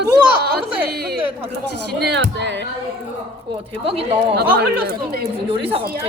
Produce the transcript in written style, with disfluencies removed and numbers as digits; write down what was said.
우와, 아, 근데 다 같이 지내야 돼. 와, 대박이다. 아, 흘렸어. 근데 무슨 요리사 같아.